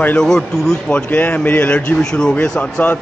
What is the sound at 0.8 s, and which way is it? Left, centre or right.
Speech, centre.